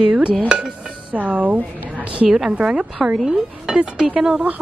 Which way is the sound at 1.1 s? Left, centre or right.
Right.